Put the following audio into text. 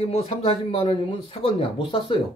뭐 3, 40만 원이면 사겠냐? 못 샀어요.